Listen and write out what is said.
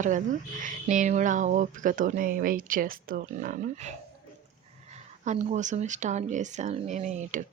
కదా, నేను కూడా ఆ ఓపికతోనే వెయిట్ చేస్తూ ఉన్నాను. అందుకోసమే స్టార్ట్ చేశాను నేను యూట్యూబ్.